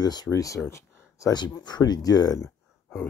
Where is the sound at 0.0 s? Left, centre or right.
Left.